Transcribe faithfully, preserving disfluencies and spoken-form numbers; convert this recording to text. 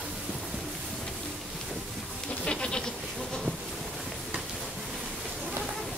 (no speech)